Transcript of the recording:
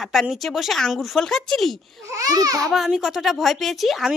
ছাতার নিচে বসে আঙ্গুর ফল খাচ্ছিলি? ওরে বাবা, আমি কতটা ভয় পেয়েছি। আমি।